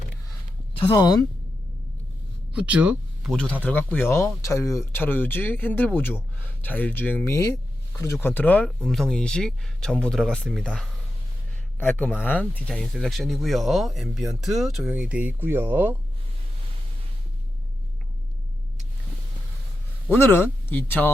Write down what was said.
차선 후측 보조 다 들어갔고요. 차로 유지, 핸들 보조, 자율주행 및 cruise control, 음성인식 전부 들어갔습니다. 깔끔한 디자인 selection이고요. Ambient 적용이 되어 있고요. 오늘은